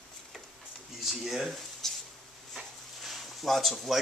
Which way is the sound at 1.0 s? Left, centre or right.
Centre.